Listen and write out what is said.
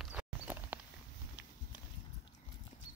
(no speech)